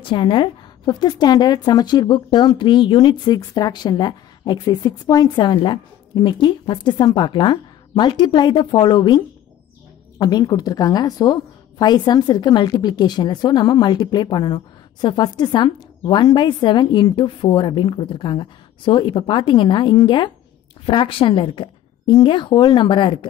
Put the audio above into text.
Channel 5th standard Samacheer book term 3 unit 6 ஃப்ராக்ஷனில் exercise 6.7ல் இன்னைக்கு first some பார்க்கலாம். Multiply the following அப்படின்னு கொடுத்துருக்காங்க. So 5 sums இருக்குது மல்டிப்ளிகேஷனில். ஸோ நம்ம மல்டிப்ளை பண்ணணும். So first sum 1/7 into 4 அப்படின்னு கொடுத்துருக்காங்க. ஸோ இப்போ பார்த்தீங்கன்னா இங்கே ஃப்ராக்ஷனில் இருக்குது, இங்கே ஹோல் நம்பராக இருக்குது.